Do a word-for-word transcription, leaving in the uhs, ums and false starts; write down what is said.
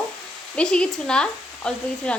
বেশি কিছু না, অল্প কিছু।